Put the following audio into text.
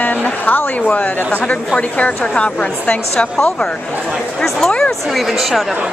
In Hollywood at the 140 Character Conference. Thanks, Jeff Pulver. There's lawyers who even showed up.